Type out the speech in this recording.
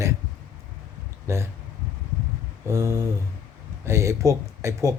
นะ ไอ้พวก